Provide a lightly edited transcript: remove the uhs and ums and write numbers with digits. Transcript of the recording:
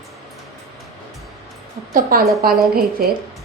फक्त पानं पानं घ्यायचे आहेत.